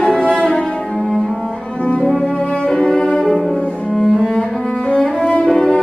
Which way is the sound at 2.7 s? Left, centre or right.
Centre.